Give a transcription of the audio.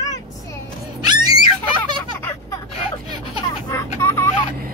Answers.